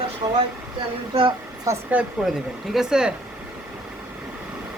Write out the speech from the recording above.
সবাই চ্যানেলটা সাবস্ক্রাইব করে দেবেন, ঠিক আছে?